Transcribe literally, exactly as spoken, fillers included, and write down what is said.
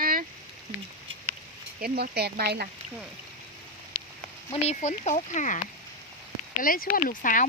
อืม เห็นบ่แตกใบล่ะ วันนี้ฝนตกค่ะ ก็เลยชวนลูกสาว